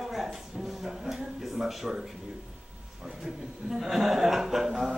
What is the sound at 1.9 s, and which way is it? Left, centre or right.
Speech, centre.